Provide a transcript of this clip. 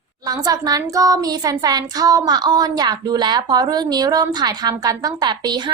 หลังจากนั้นก็มีแฟนๆ เข้ามาอ้อนอยากดูแล้ว เพราะเรื่องนี้เริ่มถ่ายทำกันตั้งแต่ปี